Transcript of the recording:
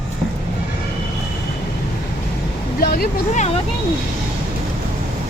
ব্লগে প্রথমে আমাকে।